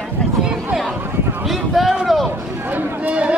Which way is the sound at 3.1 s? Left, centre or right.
Right.